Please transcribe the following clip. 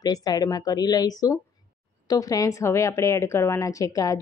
આપણે સાઈડમાં કરી લઈશું. તો ફ્રેન્ડ્સ, હવે આપણે એડ કરવાના છે કાજુ.